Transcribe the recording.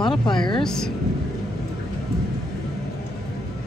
Modifiers.